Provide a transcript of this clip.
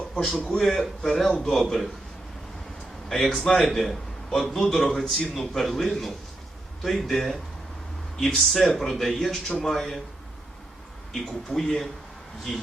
Пошукує перел добрих, а як знайде одну дорогоцінну перлину, то йде і все продає, що має, і купує її.